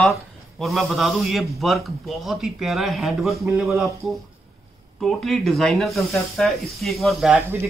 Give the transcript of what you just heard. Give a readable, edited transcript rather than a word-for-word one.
और मैं बता दूं ये वर्क बहुत ही प्यारा है, हैंड वर्क मिलने वाला आपको, totally designer concept है। इसकी एक बार बैक भी।